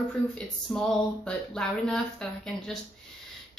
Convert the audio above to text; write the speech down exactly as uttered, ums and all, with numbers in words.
Proof. It's small but loud enough that I can just